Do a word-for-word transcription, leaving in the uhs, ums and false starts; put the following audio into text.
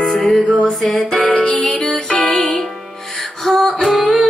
過ごせている日。本。